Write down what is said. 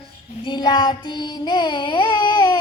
दिला तिने.